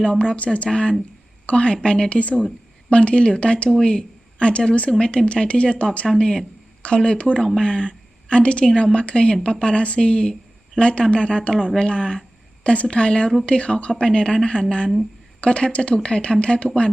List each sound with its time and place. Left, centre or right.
0.0 s speech: left
0.7 s speech: left
6.1 s a woman's voice: centre
15.4 s speech: left